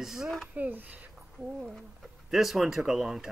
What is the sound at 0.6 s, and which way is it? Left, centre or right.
Speech, right.